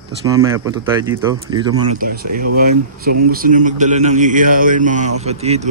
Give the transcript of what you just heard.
Tapos mamaya punta tayo dito. Dito muna tayo sa ihawan. So kung gusto nyo magdala ng iihawin mga kapatid,